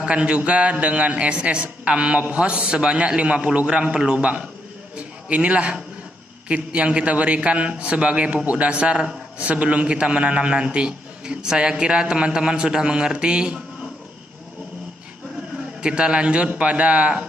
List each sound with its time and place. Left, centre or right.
0.0 s a man's voice: centre
4.9 s a sound: centre
6.5 s a man's voice: centre
15.8 s a man's voice: centre